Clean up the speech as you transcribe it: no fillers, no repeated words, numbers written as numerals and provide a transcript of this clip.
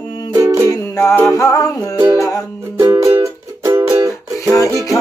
Gikinahanglan. Kay ikaw.